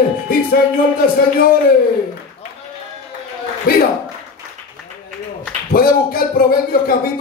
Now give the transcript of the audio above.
Y Señor de señores. Mira, puede buscar Proverbios capítulo